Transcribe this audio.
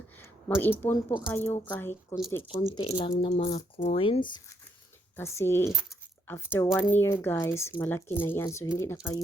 Mag-ipon po kayo kahit konti-konti lang ng mga coins. Kasi after 1 year, guys, malaki na yan. So hindi na kayo